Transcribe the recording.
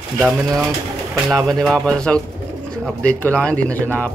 Ang dami na ng panlaban ni Papa sa South. Update ko lang, hindi na siya.